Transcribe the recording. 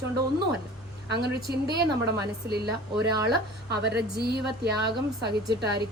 ഒന്നുമല്ല. അങ്ങനൊരു ചിന്തയെ നമ്മുടെ മനസ്സിലില്ല. ഒരാൾ അവരുടെ ജീവത്യാഗം സഹിച്ചിട്ടായിരിക്കും.